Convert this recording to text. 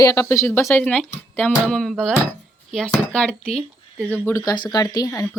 एका पिशवीत बसायचं नाही, त्यामुळे मम्मी बघा ही असं काढती, त्याचं बुडकं असं काढते आणि.